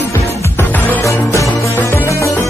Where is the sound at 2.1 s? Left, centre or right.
Left.